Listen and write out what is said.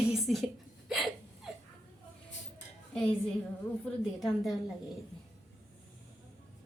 গেছি। এই যে উপরের দিকে টান দেওয়ার লাগে, এই যে।